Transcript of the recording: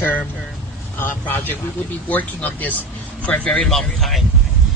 Project. We will be working on this for a very long time.